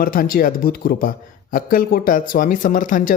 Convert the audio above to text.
समर्थांची अद्भुत कृपा. अक्कलकोटात स्वामी समर्थांच्या.